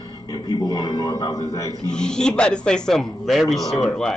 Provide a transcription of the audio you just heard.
And people want to know about the Zach TV. He about to say something very short. Watch.